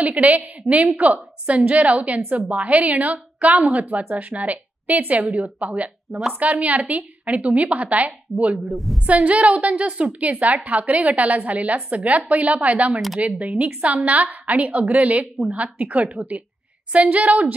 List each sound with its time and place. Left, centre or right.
0.0 s a woman's voice: right
8.6 s a woman's voice: centre
9.0 s a woman's voice: right